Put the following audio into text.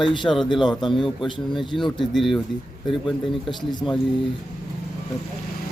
इशारा दिला होता, मी उपोषणाची नोटीस दिली होती, तरी पण त्यांनी कसलीच माझी.